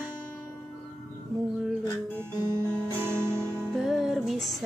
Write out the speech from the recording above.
Mulut berbisa.